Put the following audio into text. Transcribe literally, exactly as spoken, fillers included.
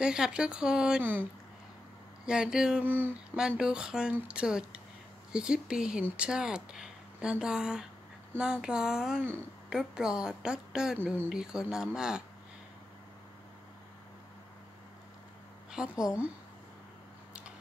สวัสดีครับทุกคน อย่าลืมมาดูคอนเสิร์ต สี่สิบปีแห่งชาติ ดารา นักร้องรูปหล่อดรหนุ่มดีโกนามา ครับผม